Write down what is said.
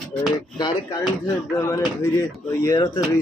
Direct current মানে ধরে ওই ইয়ের।